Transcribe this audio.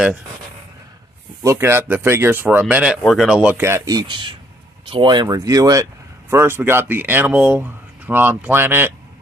Looking at the figures for a minute, we're going to look at each toy and review it. First, we got the Animaltron Planet.